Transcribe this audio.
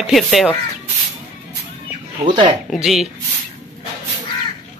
फिरते हो। भूत है? जी।